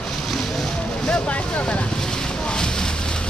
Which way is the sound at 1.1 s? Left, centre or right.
Left.